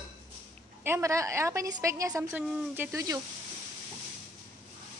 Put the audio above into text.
Ya, apa ini speknya Samsung J7?